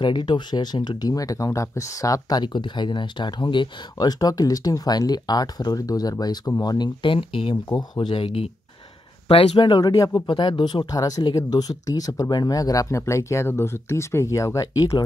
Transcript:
Credit of shares into demat account आपके 7 तारीख को दिखाई देना स्टार्ट होंगे और स्टॉक की लिस्टिंग फाइनली 8 फरवरी 2022 को मॉर्निंग 10 AM को हो जाएगी। Price band already आपको पता है 218 से लेकर 230 अपर बैंड में। अगर आपने अप्लाई किया है तो 230 पे किया होगा। एक लॉट।